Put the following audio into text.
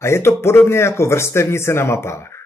A je to podobně jako vrstevnice na mapách.